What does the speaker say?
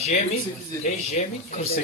J mi? T, J mi?